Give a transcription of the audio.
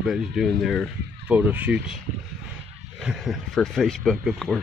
Everybody's doing their photo shoots for Facebook, of course.